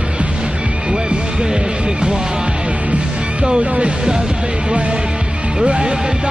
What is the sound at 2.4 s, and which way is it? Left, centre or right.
Music, right.